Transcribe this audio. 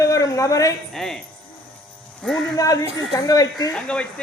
வரும் நபரை 3 நாள் வீட்டில் தங்க வைத்து.